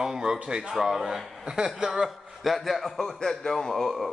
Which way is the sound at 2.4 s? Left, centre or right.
Centre.